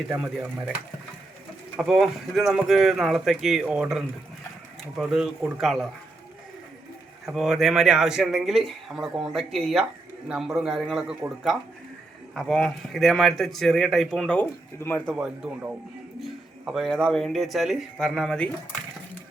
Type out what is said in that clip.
ഇട്ടാൽ മതി അവന്മാരെ. അപ്പോൾ ഇത് നമുക്ക് നാളത്തേക്ക് ഓർഡർ ഉണ്ട്, അപ്പോൾ അത് കൊടുക്കാനുള്ളതാണ്. അപ്പോൾ അതേമാതിരി ആവശ്യമുണ്ടെങ്കിൽ നമ്മളെ കോണ്ടാക്ട് ചെയ്യുക, നമ്പറും കാര്യങ്ങളൊക്കെ കൊടുക്കാം. അപ്പോൾ ഇതേമാതിരത്തെ ചെറിയ ടൈപ്പും ഉണ്ടാവും, ഇതുമാതിരത്തെ വലുതും ഉണ്ടാവും. അപ്പോൾ ഏതാ വേണ്ടി വെച്ചാൽ പറഞ്ഞാൽ മതി.